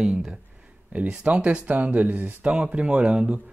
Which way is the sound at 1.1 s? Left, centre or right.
Right.